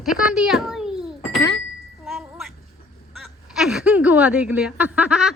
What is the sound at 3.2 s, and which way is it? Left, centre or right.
Speech, centre.